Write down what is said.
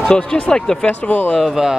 So it's just like the festival of